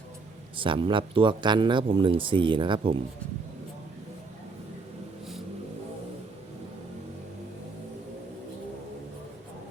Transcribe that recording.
สำหรับตัวกันนะครับผม14นะครับผม